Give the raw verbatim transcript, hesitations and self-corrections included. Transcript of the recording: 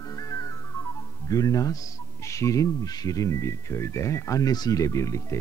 Gülnaz, şirin şirin bir köyde annesiyle birlikte.